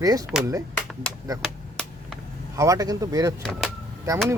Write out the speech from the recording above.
Press করলে দেখো হাওয়াটা কিন্তু বেরোচ্ছে না। তেমনই।